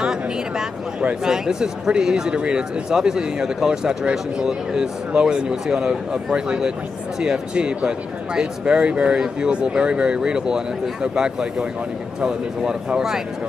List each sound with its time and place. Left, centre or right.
0.0 s speech: centre